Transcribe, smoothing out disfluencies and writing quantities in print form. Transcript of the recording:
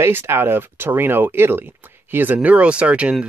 Based out of Torino, Italy. He is a neurosurgeon.